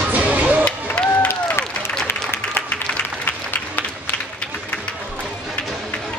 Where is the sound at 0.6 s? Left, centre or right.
Left.